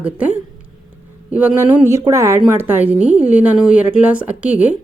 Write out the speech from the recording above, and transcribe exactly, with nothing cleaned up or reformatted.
ಆಗುತ್ತೆ. ಇವಾಗ ನಾನು ನೀರು ಕೂಡ ಆ್ಯಡ್ ಮಾಡ್ತಾ ಇದ್ದೀನಿ. ಇಲ್ಲಿ ನಾನು ಎರಡು ಗ್ಲಾಸ್ ಅಕ್ಕಿಗೆ.